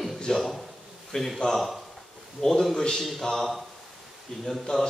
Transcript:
그죠? 그러니까 모든 것이 다 인연 따라.